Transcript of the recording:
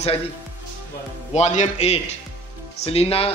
है जी? वॉल्यूम 8 सलीना।